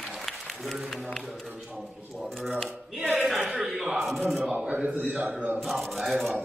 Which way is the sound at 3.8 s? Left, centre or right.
Centre.